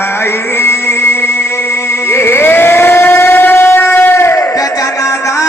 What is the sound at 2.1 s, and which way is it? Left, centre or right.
Civil defense siren, left.